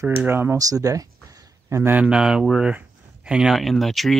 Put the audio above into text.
For most of the day. And then we're hanging out in the tree.